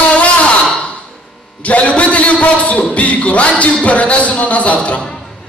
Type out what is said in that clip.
Увага! Для любителів боксу бій курантів перенесено на завтра.